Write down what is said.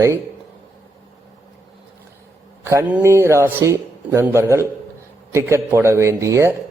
கன்னி ராசி நண்பர்கள் டிக்கெட் போட வேண்டிய.